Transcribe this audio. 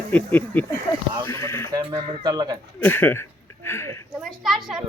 अर्ध metre time नाही मध्ये चालला काय? नमस्कार सर.